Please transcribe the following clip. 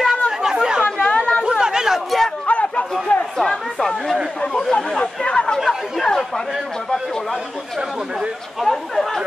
Vous avez la pierre à la place du cœur. Vous avez la pierre à la place du cœur.